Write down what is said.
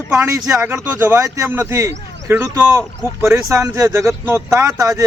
પાણી છે, આગળ તો જવાય તેમ નથી. ખેડૂતો ખૂબ પરેશાન છે. જગતનો તાત આજે.